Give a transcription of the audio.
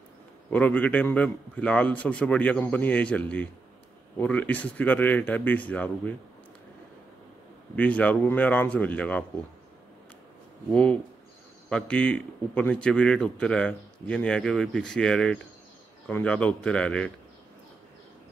और अभी के टाइम में फ़िलहाल सबसे बढ़िया कंपनी यही चल रही। और इस स्पीकर का रेट है 20,000 रुपये। 20,000 रुपये में आराम से मिल जाएगा आपको वो। बाकी ऊपर नीचे भी रेट होते रहे, ये नहीं है कि भाई फिक्स ही है रेट, कम ज़्यादा होते रहे रेट।